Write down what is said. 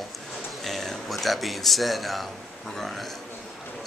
And with that being said, we're going to